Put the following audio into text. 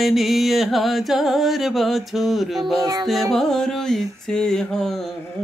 নিয়ে হাজার বছর বাঁচতে বড় ইচ্ছে হয়।